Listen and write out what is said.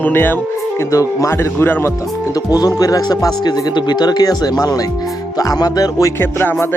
Aluminium, কিন্তু মাটির গুড়ার মতন, কিন্তু ওজন করে রাখছে 5 কেজি, কিন্তু ভিতরে কি আছে? মাল নাই। তো আমাদের ওই ক্ষেত্রে আমাদের।